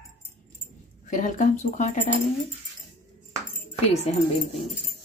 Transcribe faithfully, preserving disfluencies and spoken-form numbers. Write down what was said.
फिर हल्का हम सूखा आटा डालेंगे, फिर इसे हम बेल देंगे।